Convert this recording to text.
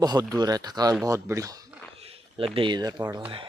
बहुत दूर है, थकान बहुत बड़ी लग गई इधर पहाड़ों में।